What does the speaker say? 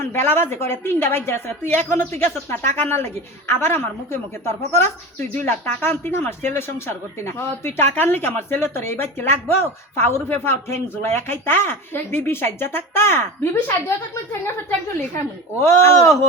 বেলা বাজে করে 3টা বাজে আছে, তুই এখনো তুই গেছত না টাকা না লাগি, আবার আমার মুখে মুখে তর্ক করস। তুই 2 লাখ টাকা আনতি না, আমার ছেলে সংসার করতি না। তুই টাকা আনলি কি আমার ছেলে তোর এই বাচ্চা লাগবো? ফাউর ফে ফাও ঠেং ঝুলাইয়া খাইতা, বিবি সাজ্জা থাকতা। বিবি সাহায্য থাকলে ঠেঙ্গা ঠেঙ্গা লেখা মনে। ও।